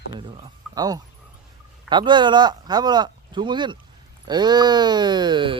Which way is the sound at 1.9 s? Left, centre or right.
Centre.